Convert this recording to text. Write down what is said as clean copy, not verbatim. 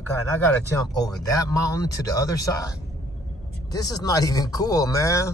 God, I gotta jump over that mountain to the other side? This is not even cool, man.